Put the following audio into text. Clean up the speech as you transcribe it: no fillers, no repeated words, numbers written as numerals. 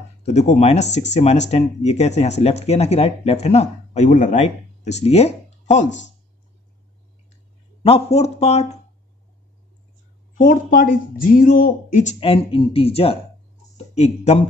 तो देखो -6 से -10 ये कैसे, यहाँ से लेफ्ट किया ना कि राइट, लेफ्ट है ना, और ये बोल रहा राइट, तो इसलिए false. Now fourth part is 0 is an integer, तो एकदम।